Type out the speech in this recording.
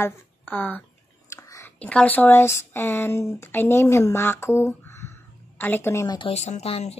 Ankylosaurus, and I name him Maku. I like to name my toys sometimes.